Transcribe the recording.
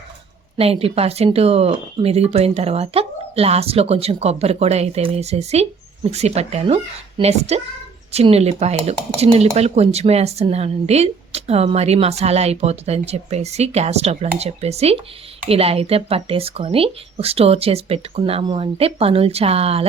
90% మెదిగిపోయిన తర్వాత లాస్ట్లో కొంచెం కొబ్బరి కూడా అయితే వేసేసి మిక్సీ పట్టాను. నెక్స్ట్ చిన్నుల్లిపాయలు కొంచెమే వేస్తున్నానండి, మరీ మసాలా అయిపోతుంది అని చెప్పేసి, గ్యాస్ ట్రబుల్ అని చెప్పేసి ఇలా అయితే పట్టేసుకొని స్టోర్ చేసి పెట్టుకున్నాము అంటే పనులు చాలా.